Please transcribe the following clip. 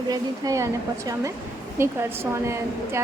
Ready થઈ અને પછી અમે નીકળશું અને ત્યાં.